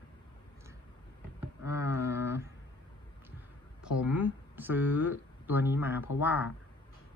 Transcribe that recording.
ผมซื้อตัวนี้มาเพราะว่า